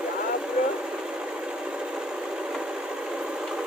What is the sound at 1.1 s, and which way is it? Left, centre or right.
Wood, centre.